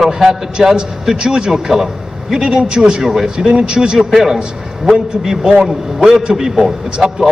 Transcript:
Had the chance to choose your color. You didn't choose your race. You didn't choose your parents, when to be born, where to be born. It's up to